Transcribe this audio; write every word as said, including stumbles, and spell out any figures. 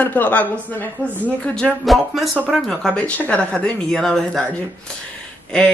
Pela bagunça na minha cozinha, que o dia mal começou pra mim. Eu acabei de chegar da academia, na verdade. É...